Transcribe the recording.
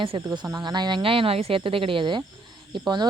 சேர்த்துக்க சொன்னாங்க. நான் வெங்காயம் வரைக்கும் சேர்த்ததே கிடையாது. இப்போ வந்து.